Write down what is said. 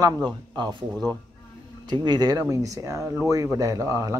Năm rồi, ở phủ rồi. Chính vì thế là mình sẽ nuôi và để nó ở lăng.